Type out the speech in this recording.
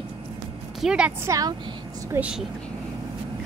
Hear that sound? Squishy.